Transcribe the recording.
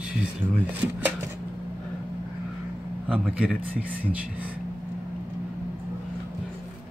Jeez Louise. I'm gonna get it 6 inches.